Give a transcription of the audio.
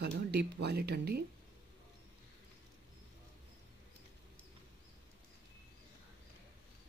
Colour deep violet అండి.